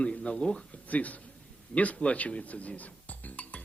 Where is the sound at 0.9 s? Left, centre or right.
Left.